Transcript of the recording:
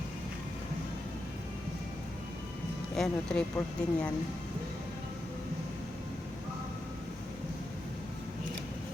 Ayan o, 3/4 din yan.